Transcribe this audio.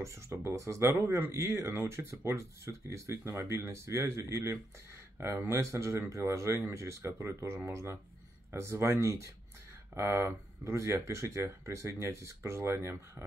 Все, что было со здоровьем, и научиться пользоваться все-таки действительно мобильной связью или мессенджерами, приложениями, через которые тоже можно звонить. Друзья, пишите, присоединяйтесь к пожеланиям.